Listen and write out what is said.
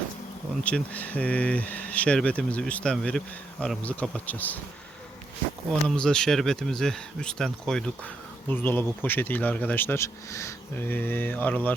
Onun için şerbetimizi üstten verip arımızı kapatacağız. Kovanımıza şerbetimizi üstten koyduk. Buzdolabı poşetiyle arkadaşlar. Arılar.